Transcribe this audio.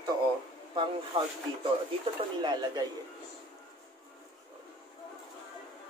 Ito oh, pang hug dito. Dito to nilalagay eh.